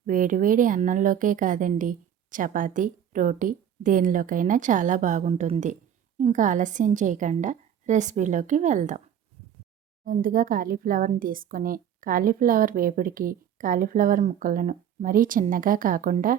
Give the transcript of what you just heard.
వేడివేడి అన్నంలోకే కాదండి, చపాతీ, రోటీ దేనిలోకైనా చాలా బాగుంటుంది. ఇంకా ఆలస్యం చేయకుండా రెసిపీలోకి వెళ్దాం. ముందుగా కాలీఫ్లవర్ని తీసుకుని కాలీఫ్లవర్ వేపుడికి కాలీఫ్లవర్ ముక్కలను మరీ చిన్నగా కాకుండా